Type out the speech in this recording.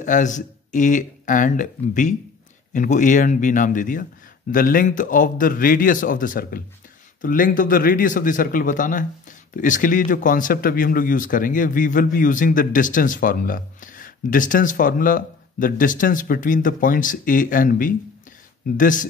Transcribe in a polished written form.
As A and B, इनको A and B नाम दे दिया। The length of the radius of the circle, तो length of the radius of the circle बताना है। तो इसके लिए जो कॉन्सेप्ट अभी हम लोग यूज करेंगे, we will be using the distance formula. Distance formula, the distance between the points A and B, this